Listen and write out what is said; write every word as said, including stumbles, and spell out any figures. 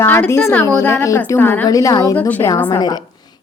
അടുത്ത നവോത്ഥാന ഏറ്റവും മുകളിലായിരുന്നു ബ്രാഹ്മണർ.